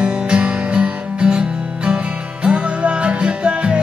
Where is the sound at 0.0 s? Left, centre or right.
Right.